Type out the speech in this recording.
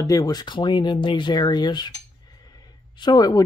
I did was clean in these areas so it would